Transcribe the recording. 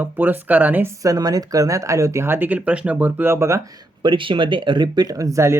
पुरस्काराने सन्मानित करण्यात आले होते? हा देखील प्रश्न भरपूर वेळा बघा परीक्षेमध्ये रिपीट झालेला.